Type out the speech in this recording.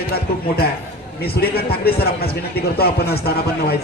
क्षेत्रात खूप मोठा आहे. मी सूर्यकांत ठाकरे सर आपणास विनंती करतो, आपण स्थानापन्न व्हायचं.